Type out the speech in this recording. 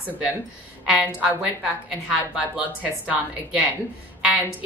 Of them, and I went back and had my blood test done again, and